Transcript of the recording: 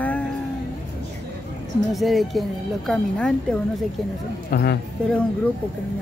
No sé de quiénes, los caminantes o no sé quiénes son. Ajá. Pero es un grupo que no me